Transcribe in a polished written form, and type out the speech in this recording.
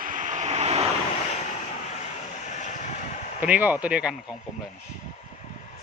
ตัวนี้ก็ตัวเดียวกันของผมเลยนะ